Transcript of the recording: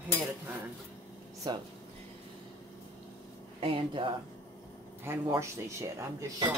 Ahead of time. So, and hadn't washed these yet. I'm just showing.